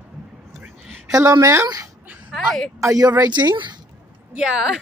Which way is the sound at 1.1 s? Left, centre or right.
Right.